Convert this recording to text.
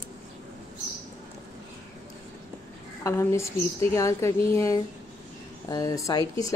अब हमने स्लीव तैयार करनी है। साइड की।